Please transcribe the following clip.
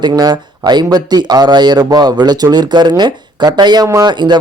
பார்த்தீங்கன்னா 56,000 ரூபாய் விலை சொல்லியிருக்காருங்க. கட்டாயமாக இந்த